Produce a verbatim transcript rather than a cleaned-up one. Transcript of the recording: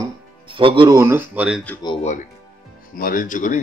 స్వగురువును స్మరించుకోవాలి. స్మరించుకుని.